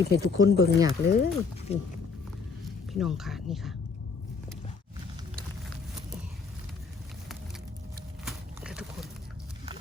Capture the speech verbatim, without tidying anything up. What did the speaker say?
ให้ทุกคนเบิ่งยากเลยนี่ พี่น้องค่ะนี่ค่ะ ค่ะทุกคน